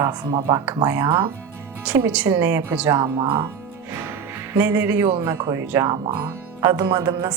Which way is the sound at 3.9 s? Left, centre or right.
Right.